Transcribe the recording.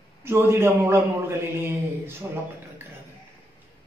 ஜோதிட மூல நூல்களிலே சொல்லப்பட்டிருக்கிறது.